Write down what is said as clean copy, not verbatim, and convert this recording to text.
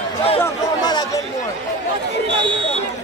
So, go Mala Glenmore.